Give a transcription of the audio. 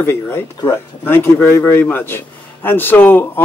Right? Correct. Thank you very, very much. And so